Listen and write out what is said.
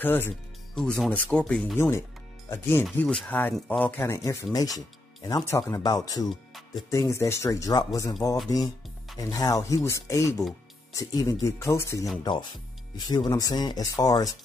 Cousin, who was on the Scorpion unit, again, he was hiding all kind of information. And I'm talking about to the things that Straight Drop was involved in and how he was able to even get close to Young Dolph. You feel what I'm saying? As far as